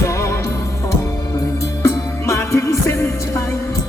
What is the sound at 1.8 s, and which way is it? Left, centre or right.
Music, left.